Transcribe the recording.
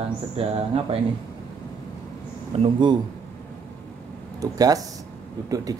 Sedang apa ini? Menunggu tugas, duduk di